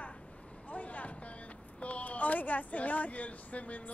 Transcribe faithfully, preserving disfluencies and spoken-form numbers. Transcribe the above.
Oiga, oiga, señor.